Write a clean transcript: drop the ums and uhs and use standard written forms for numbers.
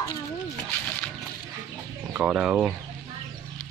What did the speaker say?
Không có đâu.